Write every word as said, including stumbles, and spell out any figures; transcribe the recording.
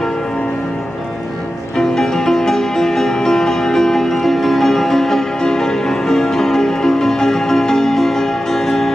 (no speech)